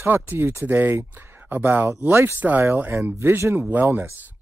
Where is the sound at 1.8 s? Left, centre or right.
Right.